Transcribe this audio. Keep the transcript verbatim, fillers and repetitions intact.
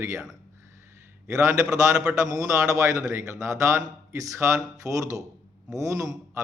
വരികയാണ്. ഇറാന്റെ പ്രധാനപ്പെട്ട മൂന്ന് ആണവായുധ നിലയങ്ങൾ നതാൻസ്, ഇസ്ഫഹാൻ, ഫോർദോ മൂന്നും.